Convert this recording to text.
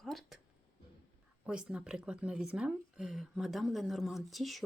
Карт. Ось, наприклад, ми візьмемо Мадам Ленорман, ті, що